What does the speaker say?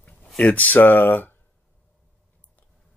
It's